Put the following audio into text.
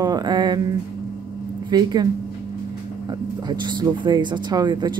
Vegan. I just love these, I tell you, they're